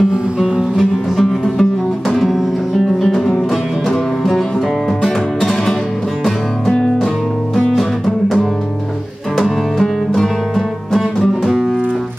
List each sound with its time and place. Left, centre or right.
0.1 s music: centre
0.7 s music: centre
2.2 s music: centre
9.8 s music: centre